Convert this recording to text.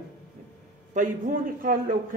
طيب هون قال لو.